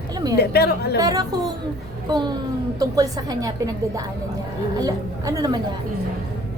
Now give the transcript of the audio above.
Alam mo yun? Hindi, pero alam Pero kung tungkol sa kanya, pinagdadaanan niya, ano naman niya,